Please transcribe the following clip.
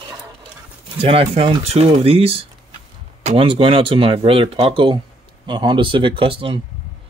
Then I found two of these. One's going out to my brother Paco, a Honda Civic Custom.